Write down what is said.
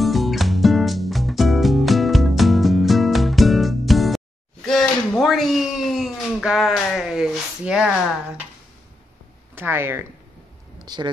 Good morning, guys. Yeah. Tired. Should have